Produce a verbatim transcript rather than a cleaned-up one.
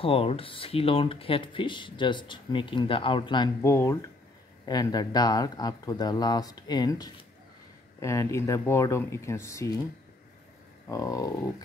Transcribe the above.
Called Sealand catfish, just making the outline bold and the dark up to the last end. And in the bottom you can see, okay.